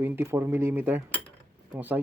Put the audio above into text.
24 mm itong size.